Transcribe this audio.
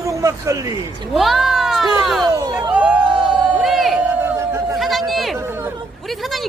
막걸리. 와! 우리 사장님! 우리 사장님.